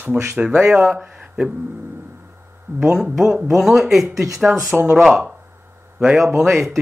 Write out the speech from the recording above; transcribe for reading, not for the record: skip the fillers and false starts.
Çıxmışdı və ya bunu etdikdən sonra və ya bunu etdikdən.